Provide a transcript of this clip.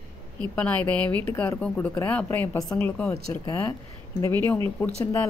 இப்போ நான் இதை என் வீட்டுக்காருக்கும் கொடுக்குறேன், அப்புறம் என் பசங்களுக்கும் வச்சுருக்கேன். இந்த வீடியோ உங்களுக்கு பிடிச்சிருந்தா.